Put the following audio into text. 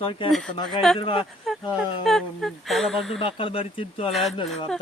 ಮಗ ಇದ್ರ ತಲೆ ಬಂದ್ರೆ ಮಕ್ಕಳು ಮರಿ ತಿಂತು ಅಲ್ಲ ಅಂದಳು.